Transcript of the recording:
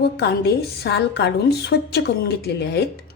कांदे साल काढून स्वच्छ करून घेतलेले आहेत.